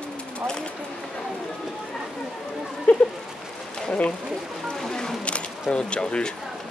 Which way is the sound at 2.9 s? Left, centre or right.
Left.